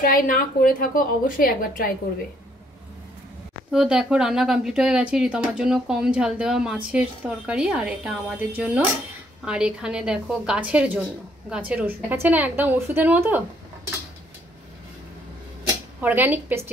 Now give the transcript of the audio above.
Try না করে থাকো অবশ্যই একবার ট্রাই করবে। তো দেখো রান্না কমপ্লিট হয়ে গেছে। রিতমার জন্য কম ঝাল দেওয়া মাছের তরকারি, আর এটা আমাদের জন্য। আর এখানে দেখো গাছের জন্য, গাছের ওষুধ দেখাচ্ছে না একদম ওষুধের মতো, অর্গানিক।